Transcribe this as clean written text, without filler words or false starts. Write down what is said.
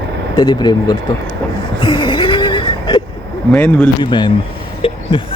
तरी प्रेम करतो. Man will be man.